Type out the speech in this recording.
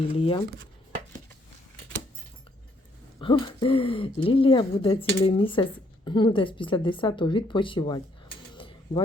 Лілія. Лілія буде цілий місяць, ну, десь після 10-го відпочивати.